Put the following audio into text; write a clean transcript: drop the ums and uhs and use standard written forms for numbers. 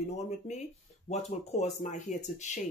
On with me, what will cause my hair to change.